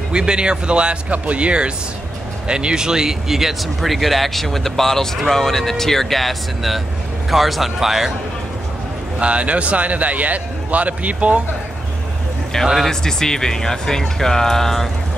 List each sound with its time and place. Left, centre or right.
0.1 s a man's voice: right
9.2 s a man's voice: right
12.5 s speech: centre